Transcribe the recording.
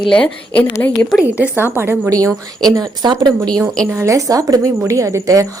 என்னால் எப்படி இதை சாப்பிட முடியும்? என்னால் சாப்பிட முடியும்? என்னால் சாப்பிடவே முடியாது.